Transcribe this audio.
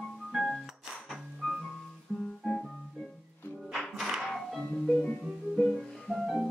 (no speech)